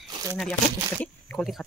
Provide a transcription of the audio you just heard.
तो मैं अभी आपको एक करके खोल के दिखाती हूँ।